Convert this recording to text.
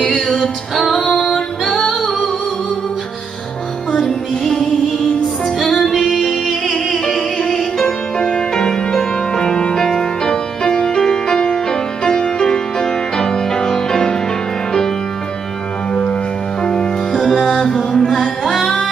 You don't know what it means to me. Love of my life.